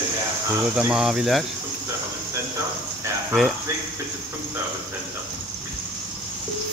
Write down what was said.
Burada da maviler ve